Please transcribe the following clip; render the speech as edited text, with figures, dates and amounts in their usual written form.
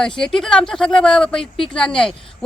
शेतीतच आमचं सगळं पीक धान्य आहे.